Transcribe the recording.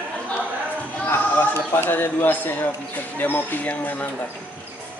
Ah, awas lepas aja dua sih, dia mau pilih yang mana ntar.